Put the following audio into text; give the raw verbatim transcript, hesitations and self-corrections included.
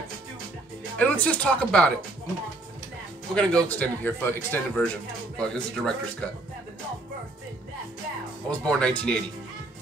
And let's just talk about it. We're gonna go extended here, fuck, extended version. Fuck, this is director's cut. I was born nineteen eighty.